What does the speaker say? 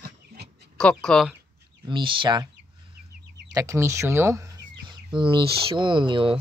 Koko, misia. Tak, misiuniu? Misiuniu.